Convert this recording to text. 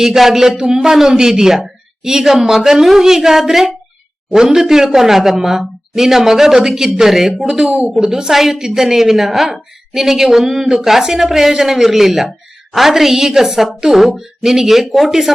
ಈಗಾಗ್ಲೇ ತುಂಬಾ ನೊಂದಿದೀಯ, ಈಗ ಮಗನೂ ಹೀಗಾದ್ರೆ? ಒಂದು ತಿಳ್ಕೊ ನಾಗಮ್ಮ, ನಿನ್ನ ಮಗ ಬದುಕಿದ್ದರೆ ಕುಡಿದು ಕುಡಿದು ಸಾಯುತ್ತಿದ್ದನೇ ವಿನಃ ನಿನಗೆ ಒಂದು ಕಾಸಿನ ಪ್ರಯೋಜನವಿರಲಿಲ್ಲ. ಆದ್ರೆ ಈಗ ಸತ್ತು ನಿನಗೆ ಕೋಟಿ.